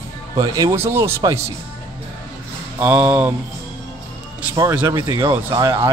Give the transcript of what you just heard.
But it was a little spicy. As far as everything else, I